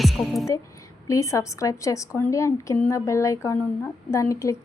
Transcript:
చేసుకోకపోతే please subscribe చేసుకోండి. And కింద బెల్ ఐకాన్ ఉన్న దాన్ని క్లిక్.